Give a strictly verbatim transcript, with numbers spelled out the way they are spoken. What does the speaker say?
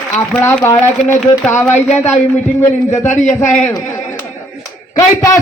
આપણા બાળકને જો તાવ આવી જાય તો આવી મીટિંગ મેલીને જતા રહીએ સાહેબ. કઈ.